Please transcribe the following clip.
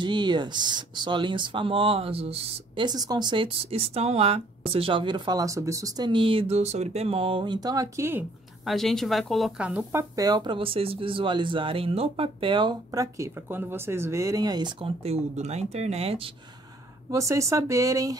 Dias, solinhos famosos, esses conceitos estão lá. Vocês já ouviram falar sobre sustenido, sobre bemol. Então aqui a gente vai colocar no papel para vocês visualizarem no papel, para quê? Para quando vocês verem aí esse conteúdo na internet, vocês saberem.